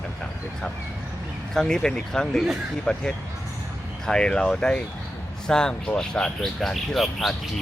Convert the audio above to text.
ต่างๆด้วยครับ ครั้งนี้เป็นอีกครั้งหนึ่งที่ประเทศไทยเราได้สร้างประวัติศาสตร์โดยการที่เราพาที